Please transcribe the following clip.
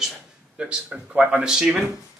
Looks quite unassuming.